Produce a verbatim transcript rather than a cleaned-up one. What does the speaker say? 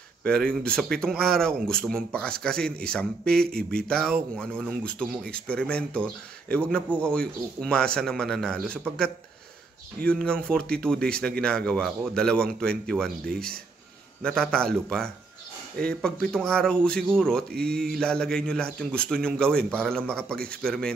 Pero yung sa pitong araw, kung gusto mong pakaskasin, isampi, ibitaw, kung ano-anong gusto mong eksperimento, eh wag na po kayo umasa na mananalo sapagkat yun ngang forty-two days na ginagawa ko, dalawang twenty-one days, natatalo pa. Eh pag pitong araw ho siguro, ilalagay nyo lahat yung gusto nyong gawin para lang makapag-eksperimento.